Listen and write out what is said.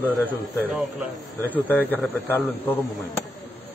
Derecho de ustedes. No, claro. El derecho de ustedes hay que respetarlo en todo momento.